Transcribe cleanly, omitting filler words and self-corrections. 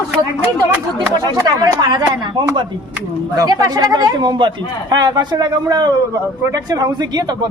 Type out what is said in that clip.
সত্যি তোমার বুদ্ধি প্রশংসা না করে পারা যায় না। মোমবাতি। দে 500 টাকা দে। মোমবাতি, হ্যাঁ, 500 টাকা আমরা প্রোডাকশন হাউসে গিয়ে তারপর।